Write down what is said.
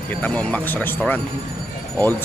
Kita mo, Max Restaurant. Old.